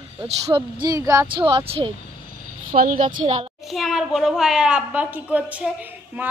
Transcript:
সবজি গাছও আছে, ফল গাছের। দেখি আমার বড় ভাই আর আব্বা কি করছে। মা।